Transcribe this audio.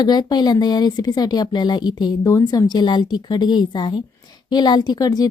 सगळ्यात पहिल्यांदा या रेसिपीसाठी आपल्याला इथे 2 चमचे लाल तिखट घ्यायचं आहे. हे लाल तिखट जे